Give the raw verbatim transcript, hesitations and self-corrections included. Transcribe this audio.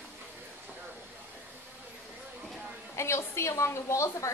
And you'll see along the walls of our